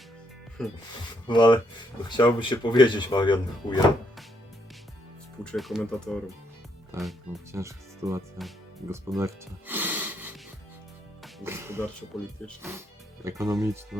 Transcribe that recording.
No ale no, chciałby się powiedzieć Marian Chuja. Współczuję komentatorom. Tak, no, ciężka sytuacja gospodarcza, Gospodarczo-polityczna. Ekonomiczna.